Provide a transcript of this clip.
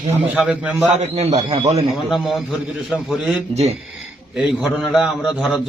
আমি সাবেক মেম্বার। সাবেক মেম্বার, হ্যাঁ বলেন। আমার নাম মোহাম্মদ ফরিদুল ইসলাম ফরিদ। জি। এই ঘটনাটা আমরা ধরার